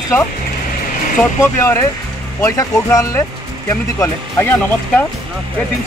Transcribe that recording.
ସ୍ୱଳ୍ପ ବ୍ୟୟରେ ପଇସା କେଉଁଠୁ ଆଣିଲେ, କେମିତି କଲେ? ଆଜ୍ଞା ନମସ୍କାର। ଏ ଜିନିଷ।